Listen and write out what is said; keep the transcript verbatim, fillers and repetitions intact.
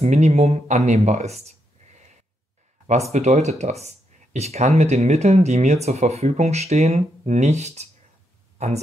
Minimum annehmbar ist. Was bedeutet das? Ich kann mit den Mitteln, die mir zur Verfügung stehen, nicht an